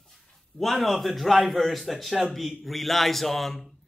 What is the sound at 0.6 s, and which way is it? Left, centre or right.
A man's voice, centre.